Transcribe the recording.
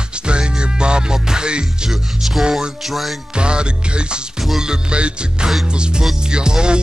Staying by my pager, scoring drink by the cases, pulling major capers. Fuck your hoe.